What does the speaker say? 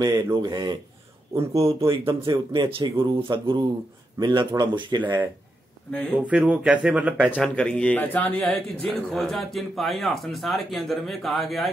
में लोग हैं उनको तो एकदम से उतने अच्छे गुरु सदगुरु मिलना थोड़ा मुश्किल है। नहीं। तो फिर वो कैसे मतलब पहचान करेंगे? पहचान यह है कि जिन खोजा तिन पाइया, संसार के अंदर में कहा गया है।